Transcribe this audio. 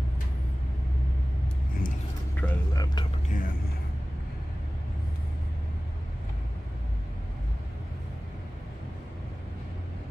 Try the laptop again.